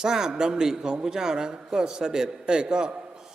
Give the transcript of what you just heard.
ทราบดำริของพระเจ้านะก็เสด็จก็